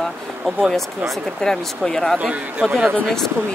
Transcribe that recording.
Обов'язки секретаря міської ради, ходила до них з комісією.